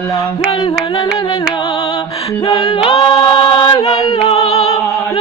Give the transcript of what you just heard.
La la la la la la la la la la.